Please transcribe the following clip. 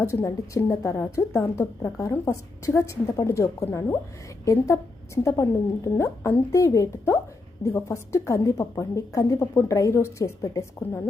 ఉందండి, చిన్న తరాజు. దాంతో ప్రకారం ఫస్ట్గా చింతపండు జోక్కున్నాను. ఎంత చింతపండు ఉంటుందో అంతే వేటుతో ఇదిగో ఫస్ట్ కందిపప్పు అండి. కందిపప్పు డ్రై రోస్ట్ చేసి పెట్టేసుకున్నాను.